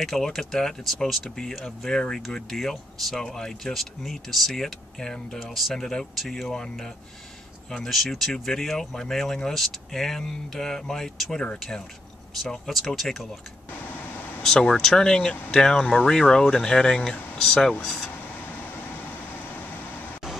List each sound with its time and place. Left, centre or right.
0.0 s speech: centre
5.4 s speech: centre
7.7 s speech: centre
12.6 s speech: centre
13.8 s a sound: left
14.4 s speech: centre
18.4 s vehicle: left